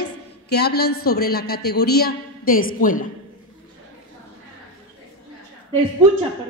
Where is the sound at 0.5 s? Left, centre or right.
Left.